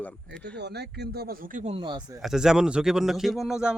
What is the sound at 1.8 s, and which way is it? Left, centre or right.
Speech, right.